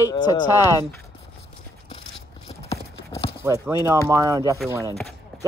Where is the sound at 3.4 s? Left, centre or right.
Centre.